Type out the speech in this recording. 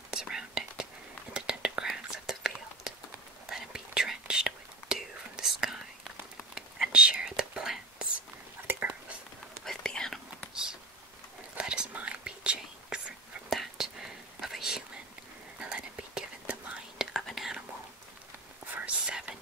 Surround it in the tender grass of the field. Let him be drenched with dew from the sky, and share the plants of the earth with the animals. Let his mind be changed from that of a human, and let him be given the mind of an animal for 7.